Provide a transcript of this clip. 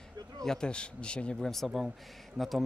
Ja też dzisiaj nie byłem sobą, natomiast.